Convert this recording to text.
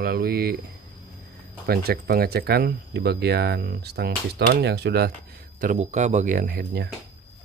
Melalui pengecekan di bagian stang piston yang sudah terbuka bagian headnya.